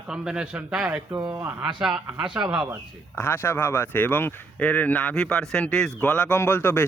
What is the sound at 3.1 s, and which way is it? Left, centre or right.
A man's voice, left.